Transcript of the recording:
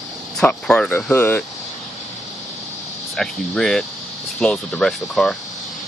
Top part of the hood is actually red. This flows with the rest of the car.